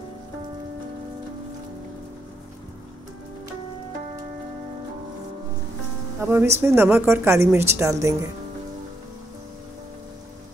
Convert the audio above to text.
अब हम इसमें नमक और काली मिर्च डाल देंगे।